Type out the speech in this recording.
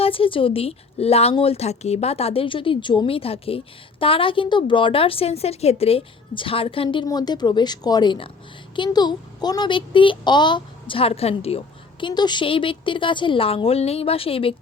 কাছে যদি লাঙল থাকে বা তাদের যদি জমি থাকে, তারা কিন্তু ব্রডার সেন্সের ক্ষেত্রে ঝাড়খণ্ডীর মধ্যে প্রবেশ করে না। কিন্তু কোনো ব্যক্তি অঝাড়খণ্ডীয়, কিন্তু সেই ব্যক্তির কাছে লাঙল নেই বা সেই ব্যক্তি।